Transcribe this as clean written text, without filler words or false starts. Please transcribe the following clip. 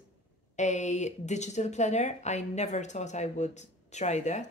A digital planner. I never thought I would try that.